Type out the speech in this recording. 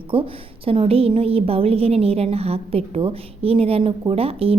So ನೋಡಿ, ಇನ್ನು ಈ ಬೌಲ್ಗೆ ನೀರನ್ನು ಹಾಕಿಬಿಟ್ಟು ಈ ನೀರನ್ನು ಕೂಡ ಈ.